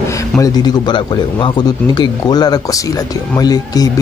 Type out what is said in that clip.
मैले दिदीको बडा खोलेँ। उहाँको दुध निकै गोला र कसिला थियो। मैले केही।